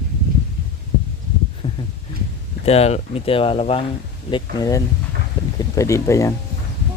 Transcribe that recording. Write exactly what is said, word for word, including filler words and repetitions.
มีแต่มีแต่ว่าระวังเล็กนี่เล่นเพิ่นขึ้นไปดินไปหยัง